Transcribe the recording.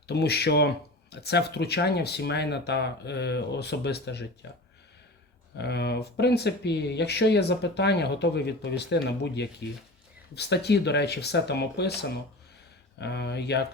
Тому що це втручання в сімейне та особисте життя. В принципі, якщо є запитання, готовий відповісти на будь-які. В статті, до речі, все там описано, як.